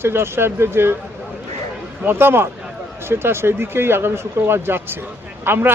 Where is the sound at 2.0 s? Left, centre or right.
Right.